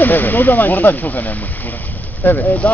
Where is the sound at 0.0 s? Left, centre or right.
Left.